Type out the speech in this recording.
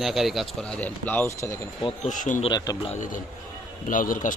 মিনাকারি কাজ করা। দেখেন ব্লাউজটা দেখেন কত সুন্দর একটা ব্লাউজ, দেখেন ব্লাউজের কাজ।